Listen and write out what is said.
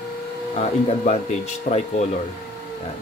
Ink Advantage Tricolor. Yan.